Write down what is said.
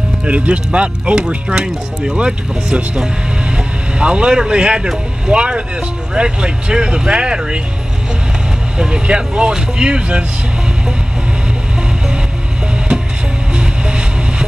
That it just about overstrains the electrical system. I literally had to wire this directly to the battery because it kept blowing the fuses.